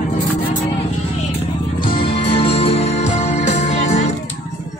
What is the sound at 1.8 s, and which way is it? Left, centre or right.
Music, left.